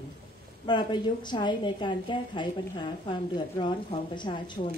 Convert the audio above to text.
มาประยุกต์ใช้ในการแก้ไขปัญหาความเดือดร้อนของประชาชน